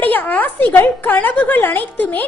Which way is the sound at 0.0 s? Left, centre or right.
Left.